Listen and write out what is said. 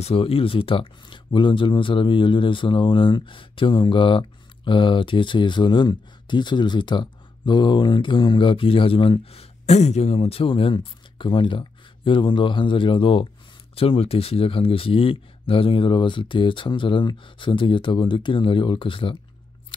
이길 수 있다. 물론 젊은 사람이 연륜에서 나오는 경험과 대처에서는 뒤처질 수 있다. 노하우는 경험과 비례하지만 경험은 채우면 그만이다. 여러분도 한 살이라도 젊을 때 시작한 것이 나중에 돌아봤을 때 참 잘한 선택이었다고 느끼는 날이 올 것이다.